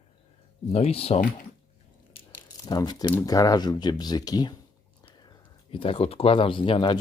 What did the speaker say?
No i są tam w tym garażu, gdzie bzyki. I tak odkładam z dnia na dzień.